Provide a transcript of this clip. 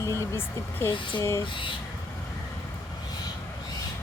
Lily biscuit খেয়েছে।